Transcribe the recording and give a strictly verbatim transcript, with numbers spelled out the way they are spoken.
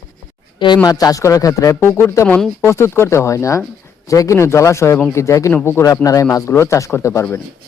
এই মাছ চাষ করার ক্ষেত্রে পুকুর তেমন প্রস্তুত করতে হয় না, যে কোনো জলাশয় এবং কি যে কোনো পুকুরে আপনারা এই মাছগুলো চাষ করতে পারবেন।